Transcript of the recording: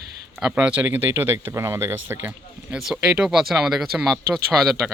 আপনারা চাইলে কিন্তু এটাও দেখতে পারেন আমাদের কাছ থেকে। সো এটাও পাচ্ছেন আমাদের কাছে মাত্র 6000 টাকা।